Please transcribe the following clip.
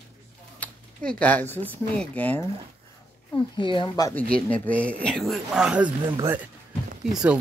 Hey guys, it's me again. I'm here. I'm about to get in the bed with my husband, but he's over.